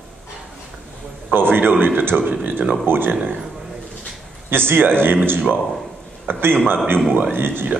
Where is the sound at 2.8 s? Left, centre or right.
Right.